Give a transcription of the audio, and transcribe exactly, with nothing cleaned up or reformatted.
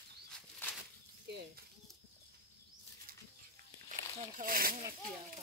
แก่ น้องเขาเอาให้มาเสีย.